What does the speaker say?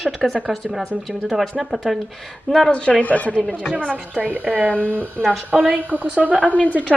Troszeczkę za każdym razem będziemy dodawać na patelni, na rozgrzanej patelni będziemy. Podgrzewa nam się tutaj nasz olej kokosowy, a w międzyczasie